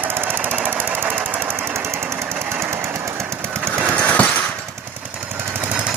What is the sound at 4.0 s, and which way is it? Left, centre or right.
Jackhammer, left.